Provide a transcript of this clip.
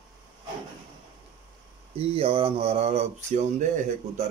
Y ahora nos dará la opción de ejecutar.